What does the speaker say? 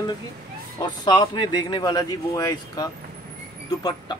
Colour की। और साथ में देखने वाला जी वो है इसका दुपट्टा।